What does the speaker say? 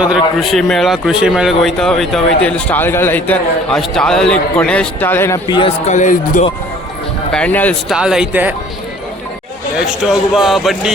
ಅಂದ್ರೆ ಕೃಷಿ ಮೇಳ. ಕೃಷಿ ಮೇಳಕ್ಕೆ ಹೋಯ್ತಾ ಹೋಯ್ತಾ ಹೋಯ್ತಾ ಇಲ್ಲಿ ಸ್ಟಾಲ್ಗಳೈತೆ. ಆ ಸ್ಟಾಲಲ್ಲಿ ಕೊನೆ ಸ್ಟಾಲೇನ PS ಕಾಲೇಜ್ದು ಪ್ಯಾನಲ್ ಸ್ಟಾಲ್ ಐತೆ. ನೆಕ್ಸ್ಟ್ ಹೋಗುವ ಬನ್ನಿ.